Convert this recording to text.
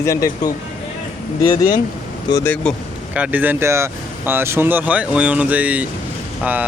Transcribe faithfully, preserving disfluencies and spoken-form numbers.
ডিজাইনটা একটু দিয়ে দিন। তো দেখব কার ডিজাইনটা সুন্দর হয়, ওই অনুযায়ী।